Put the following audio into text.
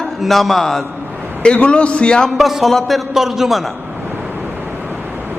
নামাজ, এগুলো সিয়াম বা সলাতের তর্জমা না।